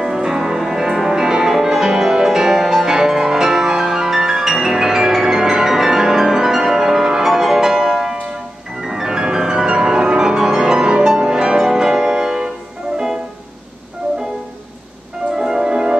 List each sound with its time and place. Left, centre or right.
0.0 s music: centre
15.3 s music: centre